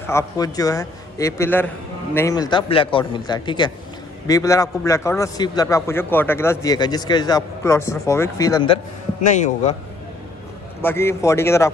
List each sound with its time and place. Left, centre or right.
0.0 s a man's voice: centre
9.2 s a man's voice: left
10.8 s a man's voice: centre